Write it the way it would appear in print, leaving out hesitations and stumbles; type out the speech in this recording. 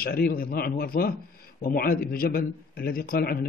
الأشعري رضي الله عنه وأرضاه، ومعاذ بن جبل الذي قال عنه.